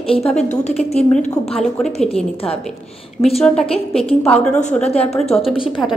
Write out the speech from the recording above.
এইভাবে 2 থেকে 3 মিনিট খুব ভালো করে ফেটিয়ে নিতে হবে। মিশ্রণটাকে বেকিং পাউডার ও সোডা দেওয়ার পরে যত বেশি ফেটানো।